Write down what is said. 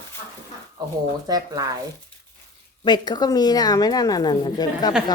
โอ้โหแซ่บหลาย เป็ดเขาก็มีนะเอาไหมนั่นน่ะนั่นน่ะเจ๊กับ